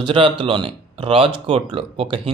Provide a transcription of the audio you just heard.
గుజరాత్లోని రాజ్కోట్లో ఒక